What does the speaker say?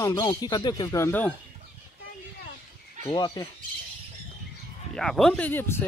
Grandão aqui, cadê aquele grandão? Top. Já vamos pedir pra você.